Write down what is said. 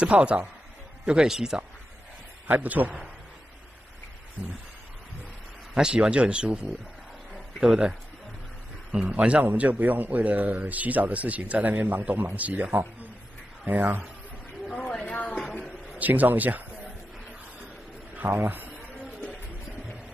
是泡澡，又可以洗澡，还不错。那洗完就很舒服了，对不对？晚上我们就不用为了洗澡的事情在那边忙东忙西了哈。哎呀，偶尔要轻松一下。好了。